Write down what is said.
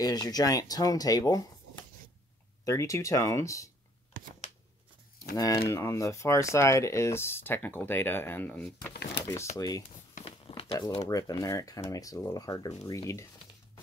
Is your giant tone table, 32 tones. And then on the far side is technical data, and obviously that little rip in there, it kind of makes it a little hard to read.